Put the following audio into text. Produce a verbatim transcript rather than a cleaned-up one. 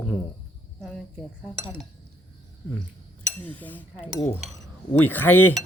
หู แล้วมันเกิดข้าวค่ อืม ำนี่เป็นไข่ อู้อุ้ยไข่